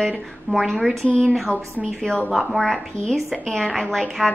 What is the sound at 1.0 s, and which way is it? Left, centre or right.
Speech, centre.